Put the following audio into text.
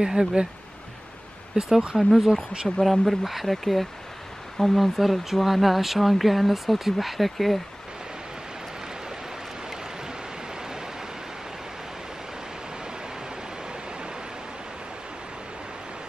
هەبێ. ئێستا ئەو خانووە زۆر خۆشە بەرامبەر بەحرەکەیە، ئەو مەنزەرە جوانە، شەوان گوێیان لە سەوتی بەحرەکەیە.